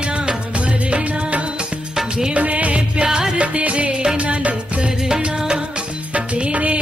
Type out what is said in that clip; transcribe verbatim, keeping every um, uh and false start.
मरना वे मैं प्यार तेरे नाल करना। तेरे।